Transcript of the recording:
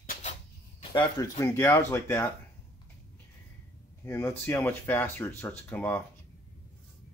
After it's been gouged like that, and let's see how much faster it starts to come off.